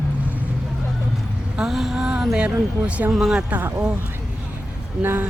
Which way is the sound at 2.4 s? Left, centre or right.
Centre.